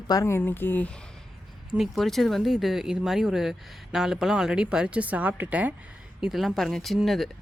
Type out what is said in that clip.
பாருங்கள், இன்றைக்கி பொரிச்சது வந்து இது மாதிரி ஒரு 4 பழம் ஆல்ரெடி பறித்து சாப்பிட்டுட்டேன். இதெல்லாம் பாருங்கள் சின்னது.